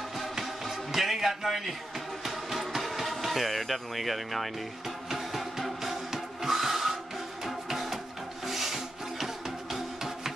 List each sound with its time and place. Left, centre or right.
0.4 s music: centre